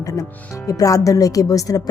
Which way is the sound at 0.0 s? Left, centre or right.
Left.